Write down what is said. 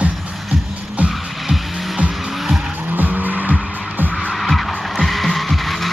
(no speech)